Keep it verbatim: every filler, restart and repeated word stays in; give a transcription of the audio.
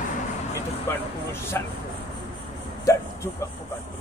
Itu bukan urusanku dan juga bukan.